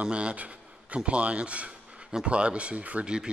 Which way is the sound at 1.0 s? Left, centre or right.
Right.